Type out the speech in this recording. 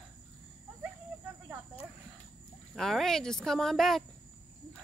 I was thinking of jumping up there. All right, just come on back.